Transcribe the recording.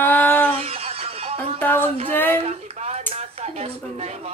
Ang tawag dyan?